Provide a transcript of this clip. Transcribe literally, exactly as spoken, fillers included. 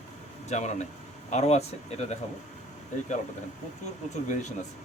ঝামেলা নেই। আরও আছে, এটা দেখাবো। এই কালারটা দেখেন, প্রচুর প্রচুর ভেরিয়েশন আছে।